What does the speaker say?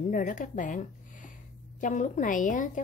Rồi đó các bạn. Trong lúc này á, các